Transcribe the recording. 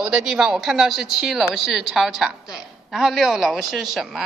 的地方，我看到是7楼是操场，对，然后6楼是什么？